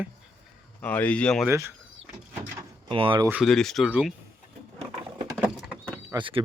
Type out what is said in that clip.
আর এই যে আমার ওষুধের স্টোর রুম। আজকে।